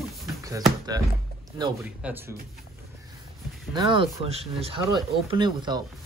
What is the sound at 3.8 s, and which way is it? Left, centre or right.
Speech, centre.